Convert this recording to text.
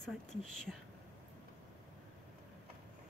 Красотища.